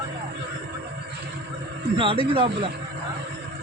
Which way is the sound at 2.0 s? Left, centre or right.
Right.